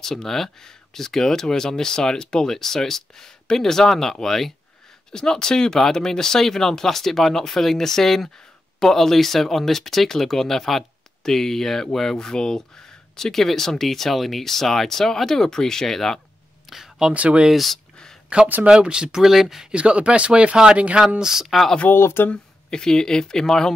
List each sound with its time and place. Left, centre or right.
0.0 s speech: centre
16.6 s a sound: centre
17.1 s speech: right
17.5 s speech: centre
18.3 s speech: right
19.2 s speech: centre
19.7 s speech: right
21.2 s speech: centre
21.9 s speech: left
22.3 s speech: centre